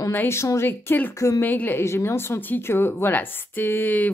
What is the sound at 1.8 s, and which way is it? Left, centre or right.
A woman's voice, left.